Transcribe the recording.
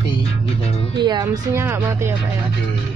Gitu. Iya, mestinya nggak mati ya Pak ya. Mati.